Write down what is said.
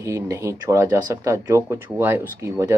ही नहीं छोड़ा जा सकता। जो कुछ हुआ है उसकी वजह।